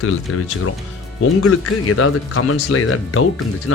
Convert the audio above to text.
தெரிவிச்சுக்கிறோம். உங்களுக்கு ஏதாவது கமெண்ட்ஸில் ஏதாவது டவுட் இருந்துச்சுன்னா.